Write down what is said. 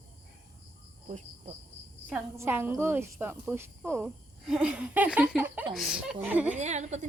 പുഷ്പം. ശംഖുപുഷ്പം. പുഷ്പോ. ശംഖുപുഷ്പം എളുപ്പത്തിൽ.